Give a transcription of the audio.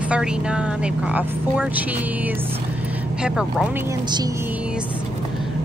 39. They've got a 4 cheese, pepperoni and cheese.